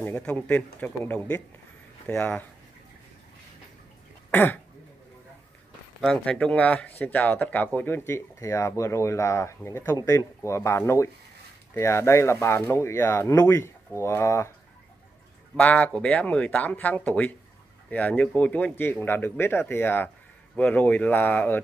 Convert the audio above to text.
Những cái thông tin cho cộng đồng biết. Thì vâng, Thành Trung xin chào tất cả cô chú anh chị. Thì vừa rồi là những cái thông tin của bà nội. Thì đây là bà nội nuôi của ba của bé 18 tháng tuổi. Thì như cô chú anh chị cũng đã được biết thì vừa rồi là ở.